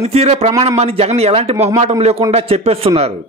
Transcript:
పనితీరే ప్రమాణం అని జగన్ ఎలాంటి మొహమాటం లేకుండా చెప్పేస్తున్నారు.